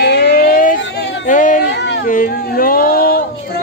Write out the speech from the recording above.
Es el que lo.